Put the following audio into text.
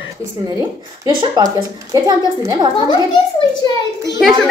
Կիսլիների։ Ես չեմ պատկերացնում։ Եթե անկեղծ լինեմ, Վարդանի հետ Кислый чай.